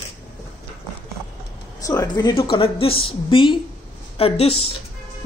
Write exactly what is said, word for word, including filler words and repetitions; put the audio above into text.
So right, we need to connect this B at this.